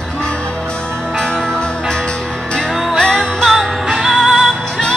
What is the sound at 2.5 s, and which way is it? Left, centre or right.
Music, centre.